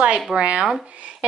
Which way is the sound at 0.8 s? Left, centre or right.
Centre.